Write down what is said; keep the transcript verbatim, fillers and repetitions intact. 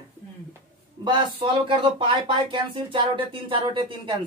बस सॉल्व कर दो, पाई पाई कैंसिल, चार बटे तीन चार बटे तीन कैंसिल।